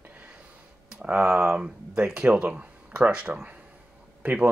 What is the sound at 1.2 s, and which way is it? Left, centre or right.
Speech, centre.